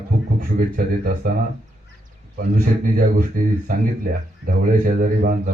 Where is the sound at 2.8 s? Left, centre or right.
Right.